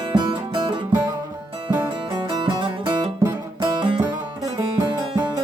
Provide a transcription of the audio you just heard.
(no speech)